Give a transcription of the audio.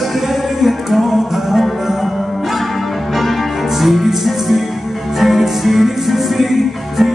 לי את כל העולם. פילי פיפי, פילי פילי פיפי.